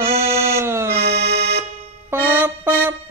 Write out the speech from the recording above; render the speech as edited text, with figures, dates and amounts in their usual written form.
ప.